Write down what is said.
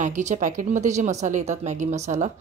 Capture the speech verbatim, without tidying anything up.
मॅगीच्या पॅकेटमध्ये जे मसाले येतात, मॅगी मसाला.